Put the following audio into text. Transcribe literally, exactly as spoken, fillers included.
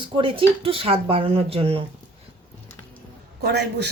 করেছি একটু স্বাদ বাড়ানোর জন্য। কড়াই বসে।